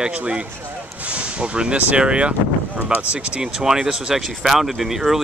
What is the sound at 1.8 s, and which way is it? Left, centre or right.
Speech, right.